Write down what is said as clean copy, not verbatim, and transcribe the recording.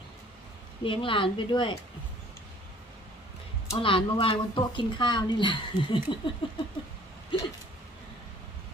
เลี้ยงหลานไปด้วย เอาหลานมาวางบนโต๊ะกินข้าวนี่แหละ